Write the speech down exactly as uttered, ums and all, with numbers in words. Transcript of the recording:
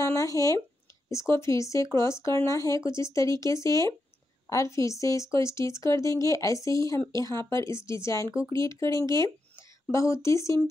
आना है, इसको फिर से क्रॉस करना है कुछ इस तरीके से और फिर से इसको स्टिच कर देंगे। ऐसे ही हम यहाँ पर इस डिजाइन को क्रिएट करेंगे। बहुत ही सिंपल।